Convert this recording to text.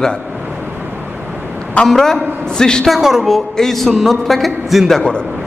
রাত। আমরা চেষ্টা করব এই সুন্নতটাকে জিন্দা করার।